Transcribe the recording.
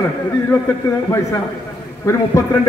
ഒരു 28 പൈസ, ഒരു 32.